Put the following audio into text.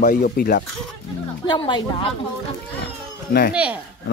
3យក2ស្លឹក ខ្ញុំ3 10 ណែ។ នេះ។